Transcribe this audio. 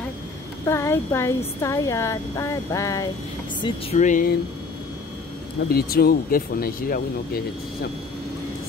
Bye bye, it's tired. Bye bye. See train. No be the train we get for Nigeria, we no get it.